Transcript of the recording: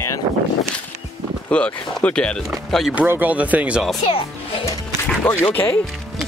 Look, look at it. Oh, you broke all the things off. Yeah. Oh, you okay?